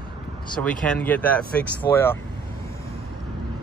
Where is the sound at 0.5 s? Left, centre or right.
Centre.